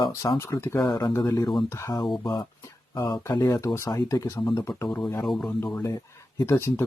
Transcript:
ಸಾಂಸ್ಕೃತಿಕ ರಂಗದಲ್ಲಿರುವಂತಹ ಒಬ್ಬ ಕಲೆ ಅಥವಾ ಸಾಹಿತ್ಯಕ್ಕೆ ಸಂಬಂಧಪಟ್ಟವರು ಯಾರೋ ಒಬ್ಬರು ಒಂದು ಒಳ್ಳೆ ಹಿತಚಿಂತಕ.